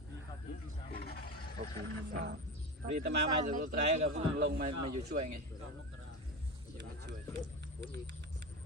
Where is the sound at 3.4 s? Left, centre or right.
Right.